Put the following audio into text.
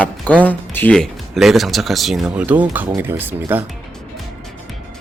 앞과 뒤에 rack을 장착할 수 있는 홀도 가공이 되어 있습니다.